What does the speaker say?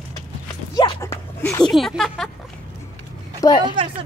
Yeah. But.